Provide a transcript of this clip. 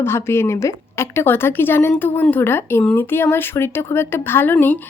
ভাপিয়ে নেবে। একটা কথা কি জানেন তো বন্ধুরা, এমনিতেই আমার শরীরটা খুব একটা ভালো নেই।